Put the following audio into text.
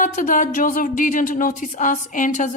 Da Joseph didn't notice us enter.